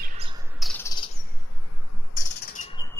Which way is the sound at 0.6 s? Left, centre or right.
Centre.